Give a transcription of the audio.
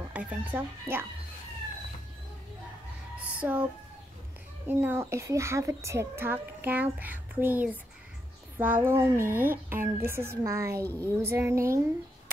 I think so. Yeah. So, you know, if you have a TikTok account, please follow me, and this is my username.